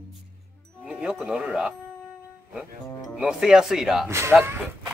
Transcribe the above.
よく乗るら、乗せやすいラ、ラック。